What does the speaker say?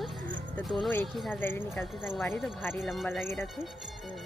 तो दोनों एक ही साथ रैली निकलथे संगवारी, तो भारी लंबा लगे रथे। तो।